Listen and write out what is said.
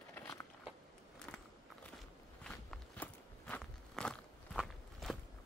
(no speech)